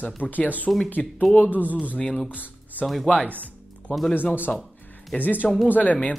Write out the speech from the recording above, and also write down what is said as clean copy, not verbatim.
Porque assume que todos os Linux são iguais, quando eles não são. Existem alguns elementos.